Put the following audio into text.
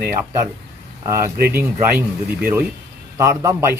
After grading drawing যদি বেরোয়, তার দাম 22।